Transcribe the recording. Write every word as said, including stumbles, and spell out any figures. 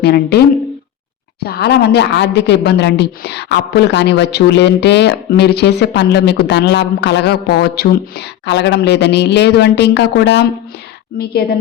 అంటే చాలామంది ఆర్థిక ఇబ్బందులు అండి, అప్పులు కానివ్వచ్చు, లేదంటే మీరు చేసే పనిలో మీకు ధనలాభం కలగకపోవచ్చు, కలగడం లేదని, లేదు అంటే ఇంకా కూడా మీకు ఏదైనా.